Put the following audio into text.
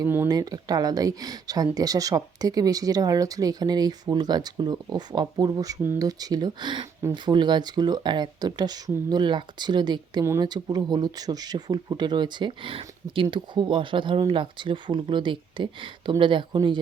মনের একটা আলাদাই শান্তি আসে। সব থেকে বেশি যেটা ভালো লাগছিলো এখানের এই ফুল গাছগুলো, অপূর্ব সুন্দর ছিল ফুল গাছগুলো, আর এতটা সুন্দর লাগছিল দেখতে, মনে হচ্ছে পুরো হলুদ সর্ষে ফুল ফুটে রয়েছে, কিন্তু খুব অসাধারণ লাগছিল ফুলগুলো দেখতে। তোমরা দেখো নিজে।